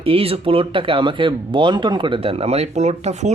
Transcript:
এই যে প্লটটাকে আমাকে বন্টন করে দেন, আমার এই প্লটটা ফুল।